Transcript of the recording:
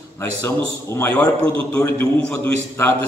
Nós somos o maior produtor de uva do estado de